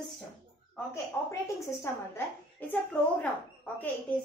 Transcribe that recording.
System. Okay, operating system ಅಂದರೆ it's a program. Okay, it is.